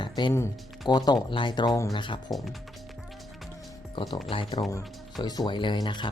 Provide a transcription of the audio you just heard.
เป็นโกโตะลายตรงนะครับผม โกโตะลายตรงสวยๆเลยนะครับ